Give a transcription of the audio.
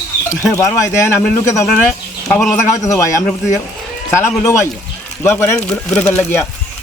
বার ভাই দেন আপনি লোকে তো আমরা খাবার মজা খাওয়াইতেছে ভাই, আপনার প্রতি সালাম হলো ভাই, দোয়া করেন বিরোধের লাগিয়া।